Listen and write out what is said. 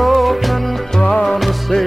Broken promises.